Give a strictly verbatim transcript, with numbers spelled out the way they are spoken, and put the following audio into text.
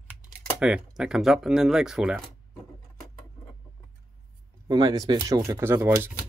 Oh yeah, that comes up and then the legs fall out. We'll make this a bit shorter because otherwise